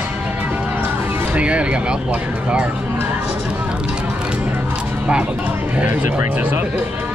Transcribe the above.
I think I gotta get mouthwash in the car. That's it, break this up.